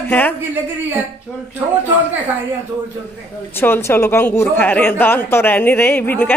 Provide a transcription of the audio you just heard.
हैं? की लग रही है। छोल छोल के खा रहे हैं, छोल छोल के। छोल छोल का अंगूर खा रहे हैं, दांत तो रह नहीं रहे इनका।